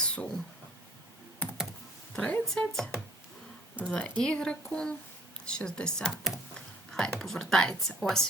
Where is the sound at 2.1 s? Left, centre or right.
Centre.